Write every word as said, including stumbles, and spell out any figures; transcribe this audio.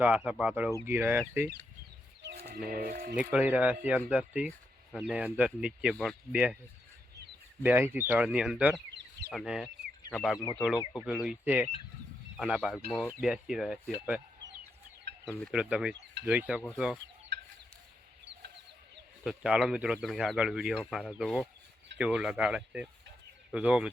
આસા પાતળા ઉગી રહ્યા છે અને નીકળી રહ્યા છે અંદરથી, અને અંદર નીચે પણ બે બે છે થળની અંદર. અને આ ભાગમાં થોડોક પેલું છે અને આ ભાગમાં બેસી રહ્યા છે હવે. તો મિત્રો, તમે જોઈ શકો છો. તો ચાલો મિત્રો, તમે આગળ વિડીયો મારા જુઓ કેવો લગાડે છે. તો જુઓ.